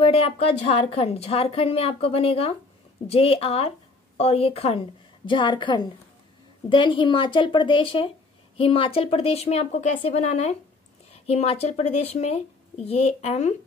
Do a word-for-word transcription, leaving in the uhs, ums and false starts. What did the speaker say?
Word है आपका झारखंड। झारखंड में आपका बनेगा जे आर और ये खंड, झारखंड। Then Himachal Pradesh है। हिमाचल प्रदेश में आपको कैसे बनाना है? हिमाचल प्रदेश में ये एम।